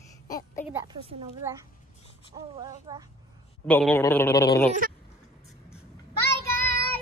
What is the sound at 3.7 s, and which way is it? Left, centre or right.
Speech, centre.